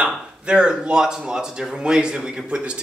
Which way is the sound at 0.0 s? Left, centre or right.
Centre.